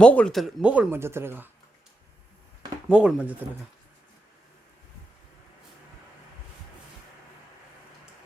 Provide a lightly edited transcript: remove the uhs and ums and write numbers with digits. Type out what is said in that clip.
목을 먼저 들어가. 목을 먼저 들어가.